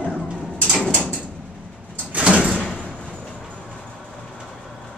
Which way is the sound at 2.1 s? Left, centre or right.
Right.